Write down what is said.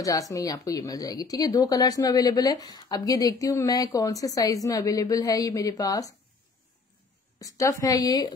50 में ही आपको ये मिल जाएगी, ठीक है। दो कलर्स में अवेलेबल है। अब ये देखती हूँ मैं कौन से साइज में अवेलेबल है। ये मेरे पास स्टफ है, ये।